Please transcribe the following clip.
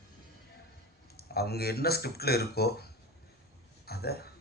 அவங்க என்ன ஸ்கிரிப்டில் இருக்கோ அதை.